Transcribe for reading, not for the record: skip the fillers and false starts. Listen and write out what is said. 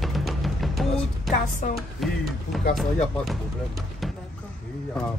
Pour 400. Oui, pour 400, il n'y a pas de problème. D'accord. Oui,